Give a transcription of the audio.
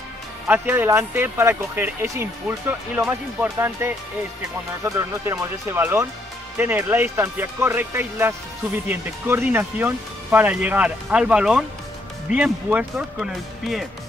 hacia adelante para coger ese impulso. Y lo más importante es que cuando nosotros nos tiramos ese balón, tener la distancia correcta y la suficiente coordinación para llegar al balón bien puestos con el pie.